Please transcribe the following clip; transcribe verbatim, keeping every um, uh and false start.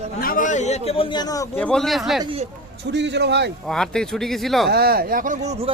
না ভাই, এ কেবল নিয়ে আনো। কেবল নিয়ে আসলেন? ছুটি গেছিল ভাই। ও, হাট থেকে ছুটি গেছিল? হ্যাঁ, এখনো গরু ঢুকা।